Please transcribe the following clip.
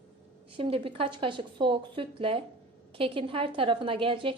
Şimdi birkaç kaşık soğuk sütle kekin her tarafına gelecek.